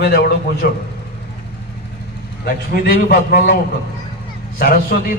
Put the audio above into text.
మీద ఎవడో కూర్చోడు. లక్ష్మీదేవి పద్మంలో ఉంటుంది, సరస్వతి.